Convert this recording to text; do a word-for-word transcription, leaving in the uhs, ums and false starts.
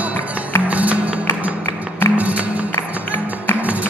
(no speech)